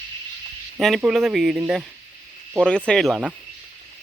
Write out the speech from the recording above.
ഞാനിപ്പോൾ ഉള്ളത് വീടിന്റെ പുറകു സൈഡിലാണ്.